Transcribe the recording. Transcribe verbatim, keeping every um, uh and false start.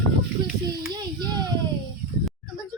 Kusi, ye ye.